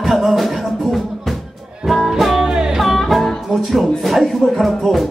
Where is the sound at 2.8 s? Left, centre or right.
Centre.